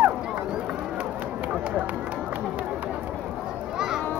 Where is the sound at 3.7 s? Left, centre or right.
Centre.